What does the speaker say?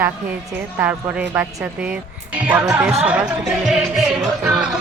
খেয়েছে, তারপরে বাচ্চাদের বড়দের সবার খিদে লেগে গেছিলো। তো।